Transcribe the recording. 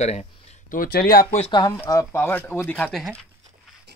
करें। तो चलिए आपको इसका हम पावर वो दिखाते हैं।